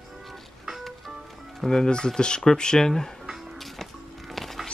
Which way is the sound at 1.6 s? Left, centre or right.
Centre.